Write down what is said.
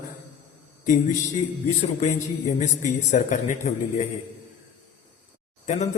2320 रुपयांची MSP सरकारने ठेवलेली आहे. त्यानंतर.